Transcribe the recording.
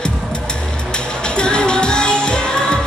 对我来讲。